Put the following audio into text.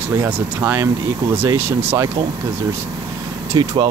Actually has a timed equalization cycle because there's two 12.